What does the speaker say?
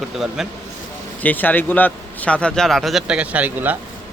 করতে পারবেন। যে শাড়িগুলা 7,000 8,000 টাকার শাড়িগুলা।